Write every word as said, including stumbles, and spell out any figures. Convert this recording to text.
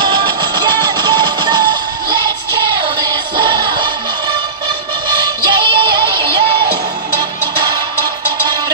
Let's kill this love. Yeah, yeah, yeah, yeah, yeah.